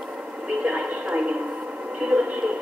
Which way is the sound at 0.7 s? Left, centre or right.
Right.